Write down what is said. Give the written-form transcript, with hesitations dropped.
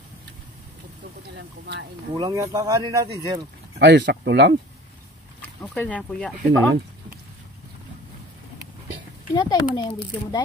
Gusto ko na lang kumain. Kulang yata kanin natin, sir. Ay, sakto lang. Okay na yan, kuya. Yun na yan. Pinatay mo na yung video mo, Day.